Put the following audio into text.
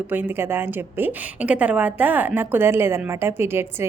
పోయింది కదా అని చెప్పి. ఇంకా తర్వాత నాకు కుదరలేదనమాట పీరియడ్స్.